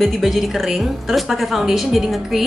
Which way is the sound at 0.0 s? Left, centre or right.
Centre.